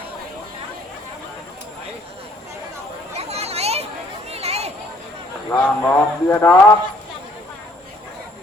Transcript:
ล่างออกเบียร์ดอก